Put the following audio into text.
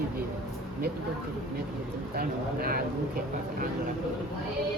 મેં કીધું, મેં કીધું તાણ આ દુખે પાછા આંગળા.